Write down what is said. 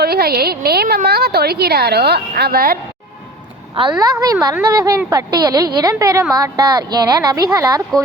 தொழுகையை நேமமாக தொழுகிறாரோ அவர் அல்லாஹ்வை மறந்தவர்களின் பட்டியலில் இடம்பெற மாட்டார் என நபிகளார்.